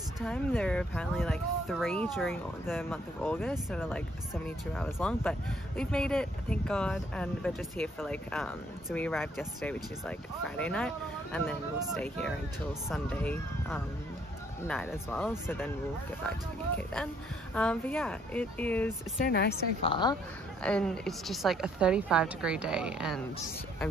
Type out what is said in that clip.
Time there are apparently like 3 during the month of August that are like 72 hours long, but we've made it, thank God. And we're just here for like, so we arrived yesterday, which is like Friday night, and then we'll stay here until Sunday night as well, so then we'll get back to the UK then. But yeah, it is so nice so far, and it's just like a 35-degree day, and I'm